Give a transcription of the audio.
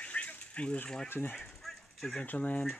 We're just watching Adventureland.